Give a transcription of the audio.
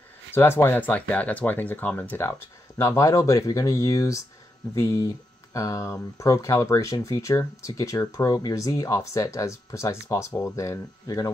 So that's why that's like that. That's why things are commented out. Not vital, but if you're going to use the probe calibration feature to get your probe, your Z offset as precise as possible, then you're going to